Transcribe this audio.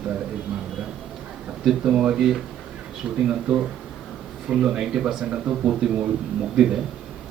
ಇದು ಮಾಡಿದ್ರೆ ಅತ್ಯುತ್ತಮವಾಗಿ ಶೂಟಿಂಗ್ ಅಂತೂ ಫುಲ್ಲು 90% ಅಂತೂ ಪೂರ್ತಿ ಮುಗ್ದಿದೆ.